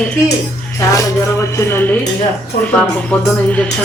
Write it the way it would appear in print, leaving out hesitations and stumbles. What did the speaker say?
చాలా జ్వరం వచ్చిందండి. పాప పొద్దున ఇంజక్షన్.